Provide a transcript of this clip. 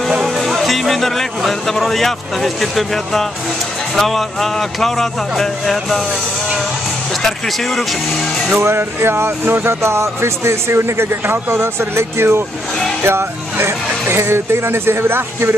10 mínútur í leiknum, þetta var orðið jafnt að við skyldum hérna ná að klára þetta með sterkri sigurhugsun. Nú er þetta fyrsti sigur Nikka gegn HK á þessari leiktíð og já, Digranesið hefur ekki verið.